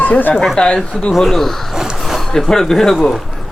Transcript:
একটা টাইলস শুধু হলো, এরপরে বেরোবো।